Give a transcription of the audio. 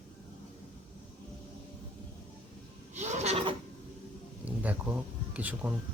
দেখো কিছুক্ষণ।